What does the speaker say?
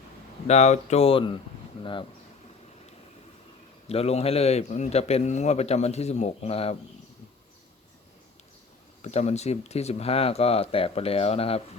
ดาวโจนส์นะครับ เดี๋ยวลงให้เลย มันจะเป็นงวดประจำวันที่ 16 นะครับ ประจำวันที่ 15 ก็แตกไปแล้วนะครับ